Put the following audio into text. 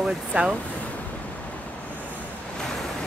Self.